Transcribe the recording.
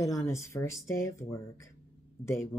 But on his first day of work, they